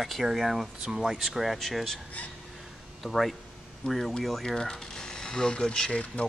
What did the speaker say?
Back here again with some light scratches. The right rear wheel here, real good shape, no